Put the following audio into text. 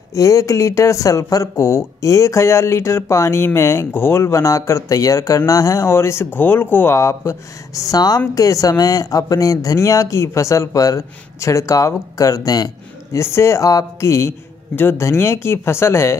1 litre sulphur को 1000 litre पानी में घोल बनाकर तैयार करना है और इस घोल को आप शाम के समय अपने धनिया की फसल पर छिड़काव कर दें, जिससे आपकी जो धनिया की फसल है।